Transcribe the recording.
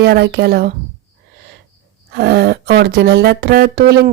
തയ്യാറാക്കിയാലോ? ഒറിജിനലിന്റെ അത്ര എത്തൂലെങ്കിൽ.